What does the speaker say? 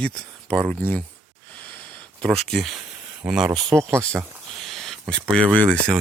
Пару днів. Трошки вона розсохлася. Ось появилися.